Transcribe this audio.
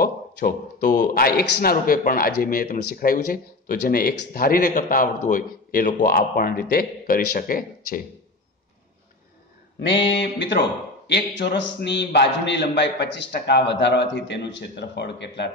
છો. તો આ એક્સના રૂપે પણ આજે મેં તમને શીખડાયું છે. તો જેને એક્સ ધારીને કરતા આવડતું હોય એ લોકો આ પણ રીતે કરી શકે છે. ને મિત્રો, એક ચોરસની બાજુની લંબાઈ 25% વધારવાથી તેનું ક્ષેત્રફળ કેટલા